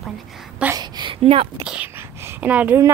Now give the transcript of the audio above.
But not with the camera. And I do not.